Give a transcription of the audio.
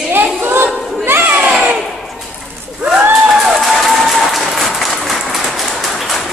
Եկուկ։